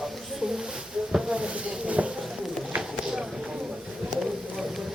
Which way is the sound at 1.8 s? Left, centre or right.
Right.